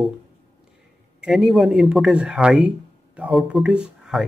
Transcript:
Any one input is high, the output is high.